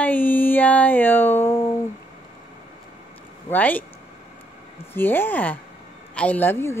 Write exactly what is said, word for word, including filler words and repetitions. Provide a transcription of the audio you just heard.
E I O. Right? Yeah. I love you.